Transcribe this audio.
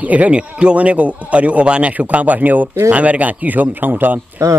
यसो नि त्यो भनेको अलि ओभाना सुक्खा बस्ने हो, हामीहरू कहाँ चिसो ठाउँ छ।